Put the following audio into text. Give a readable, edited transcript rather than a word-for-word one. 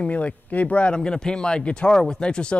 Me like, hey Brad, I'm gonna paint my guitar with Nitrocell